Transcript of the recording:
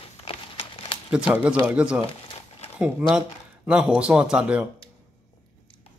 阁出来，阁出来，阁出来！吼，那火线砸了。